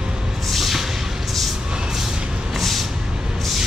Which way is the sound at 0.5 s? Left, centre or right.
Centre.